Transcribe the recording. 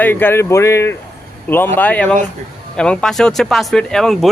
এই গাড়ির বডির লম্বায় এবং পাশে হচ্ছে 5 ফিট এবং।